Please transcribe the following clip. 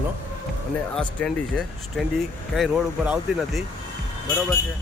અને આ સ્ટેન્ડી છે, સ્ટેન્ડી ક્યાંય રોડ ઉપર આવતી નથી, બરોબર છે.